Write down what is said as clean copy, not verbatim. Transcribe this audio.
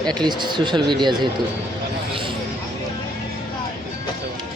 At least social media যেহেতু।